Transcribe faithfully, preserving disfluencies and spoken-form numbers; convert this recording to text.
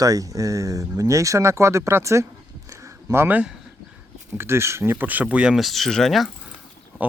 Tutaj y, mniejsze nakłady pracy mamy, gdyż nie potrzebujemy strzyżenia. O,